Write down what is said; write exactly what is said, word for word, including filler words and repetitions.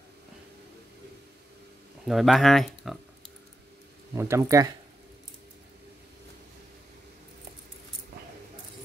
Rồi ba mươi hai, một trăm k.